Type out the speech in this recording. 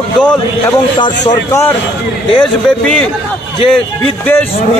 দল এবং তার সরকার দেশব্যাপী যে বিদ্বেষ।